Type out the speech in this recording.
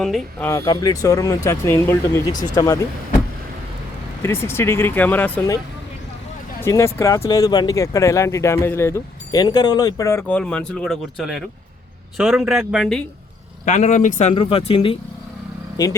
ఉంది. Complete showroom నుంచి వచ్చిన inbuilt music system అది. 360 డిగ్రీ కెమెరాస్ ఉన్నాయి. చిన్న స్క్రాచ్ లేదు బండికి, ఎక్కడ ఎలాంటి డ్యామేజ్ లేదు. వెనక రోలో ఇప్పటివరకు వాళ్ళు మనుషులు కూడా కూర్చోలేరు. షోరూమ్ ట్రాక్ బండి, panoramic sun roof వచ్చింది. ఇంటి.